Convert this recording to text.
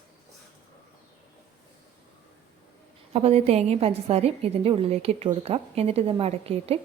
അപ്പോൾ അത് തേങ്ങയും പഞ്ചസാരയും ഇതിന്റെ ഉള്ളിലേക്ക് ഇട്ട് കൊടുക്കാം. എന്നിട്ട് ഇത് മടക്കിയിട്ട്